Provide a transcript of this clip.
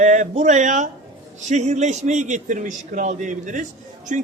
Buraya şehirleşmeyi getirmiş kral diyebiliriz. Çünkü